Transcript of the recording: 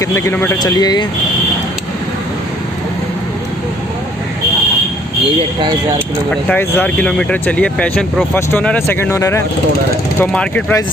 कितने किलोमीटर चली है ये? ये भी 28,000 किलोमीटर। 28,000 किलोमीटर चली है। Passion pro first owner है, सेकंड ओनर है? फर्स्ट ओनर है। तो मार्केट प्राइस।